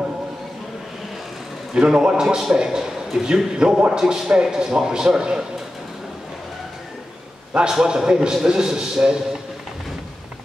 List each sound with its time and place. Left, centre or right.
1.7 s a man's voice: centre
7.7 s a man's voice: centre